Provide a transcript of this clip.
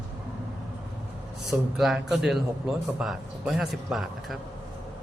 ส่วนกลางก็เดือนละ600กว่าบาท650 บาทนะครับ